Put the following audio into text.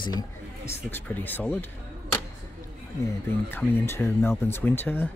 This looks pretty solid. Yeah, been coming into Melbourne's winter.